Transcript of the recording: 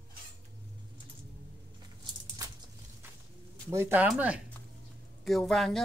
18 này, kiều vàng nhá.